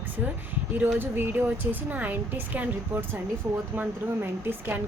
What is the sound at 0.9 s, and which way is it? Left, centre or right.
Speech, right.